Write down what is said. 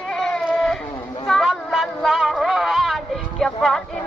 صلى الله عليك يا فاطمة.